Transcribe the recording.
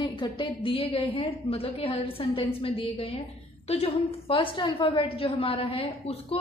इकट्ठे दिए गए हैं, मतलब कि हर सेंटेंस में दिए गए हैं। तो जो हम फर्स्ट अल्फ़ाबेट जो हमारा है उसको